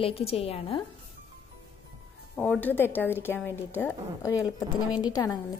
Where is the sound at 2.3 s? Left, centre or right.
Centre.